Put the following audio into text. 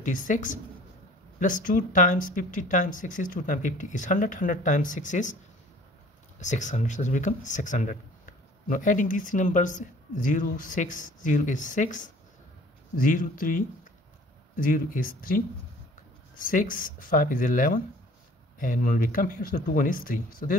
36 plus 2 times 50 times 6 is 2 times 50 is 100, 100 times 6 is 600, so it becomes 600. Now adding these three numbers, 0 6 0 is 6, 0 3 0 is 3, 6 5 is 11, and when we come here, so 2 1 is 3. So there